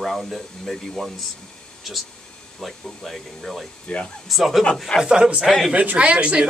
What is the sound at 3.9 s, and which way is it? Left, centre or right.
Speech, left.